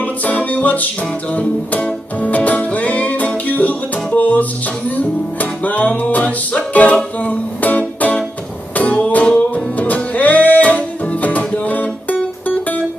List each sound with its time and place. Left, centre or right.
0.0 s music: left